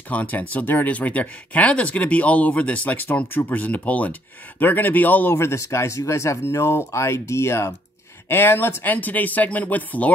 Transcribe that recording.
Content. So there it is right there. Canada's going to be all over this like stormtroopers into Poland. They're going to be all over this, guys. You guys have no idea. And let's end today's segment with Florida.